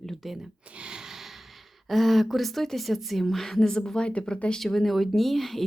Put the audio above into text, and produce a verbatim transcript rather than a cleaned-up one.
людини. Користуйтеся цим, не забувайте про те, що ви не одні.